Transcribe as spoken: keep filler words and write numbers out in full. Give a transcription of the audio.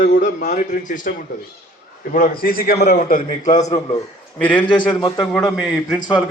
కూడా monitoring system ఉంటుంది. ఇప్పుడు ఒక సీసీ కెమెరా ఉంటుంది మీ క్లాస్ రూమ్లో. మీరు ఏం చేసేది మొత్తం కూడా మీ ప్రిన్సిపాల్.